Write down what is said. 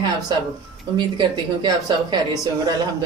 आप सब उम्मीद करती हूँ कि आप सब खैरियत से होंगे।